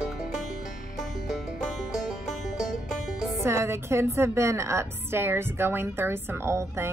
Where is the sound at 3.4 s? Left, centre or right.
Right.